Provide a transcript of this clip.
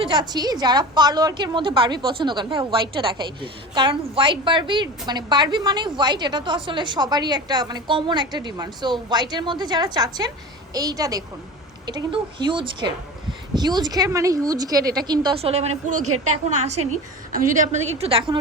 যাচ্ছি যারা পার্ল ওয়ার্কের মধ্যে বারবি পছন্দ করেন, ভাই হোয়াইটটা দেখাই, কারণ হোয়াইট বারবি মানে বারবি মানে হোয়াইট, এটা তো আসলে সবারই একটা মানে কমন একটা ডিমান্ড। সো হোয়াইটের মধ্যে যারা চাচ্ছেন এইটা দেখুন, এটা কিন্তু হিউজ ঘের, হিউজ ঘের মানে হিউজ ঘের। এটা কিন্তু আসলে মানে পুরো ঘেরটা এখন আসেনি, আমি যদি আপনাদেরকে একটু দেখানোর।